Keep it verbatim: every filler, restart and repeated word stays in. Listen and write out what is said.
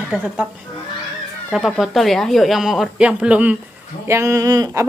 Ada stok berapa botol ya? Yuk yang mau, yang belum, yang apa?